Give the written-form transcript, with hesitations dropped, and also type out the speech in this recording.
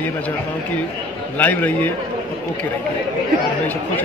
ये मैं चाहता हूँ कि लाइव रहिए और ओके रहिए और हमेशा खुश।